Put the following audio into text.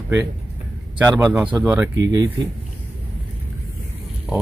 पे चार बदमाशों द्वारा की गई थी।